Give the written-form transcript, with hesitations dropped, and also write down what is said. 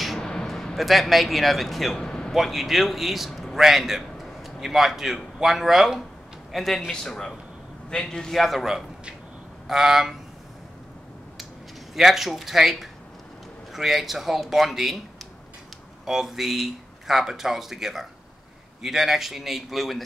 But that may be an overkill. What you do is random. You might do one row and then miss a row, then do the other row. The actual tape creates a whole bonding of the carpet tiles together. You don't actually need glue in the